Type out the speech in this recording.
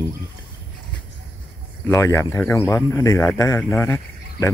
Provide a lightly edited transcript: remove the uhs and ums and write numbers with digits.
Lo dòm theo cái con bướm nó đi lại tới đó đó để.